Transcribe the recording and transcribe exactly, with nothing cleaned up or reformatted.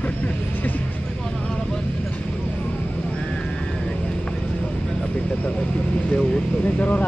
Tapi tetap bisa utuh. Ini cara.